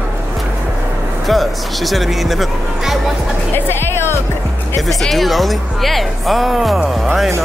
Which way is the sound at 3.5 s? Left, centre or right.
Left.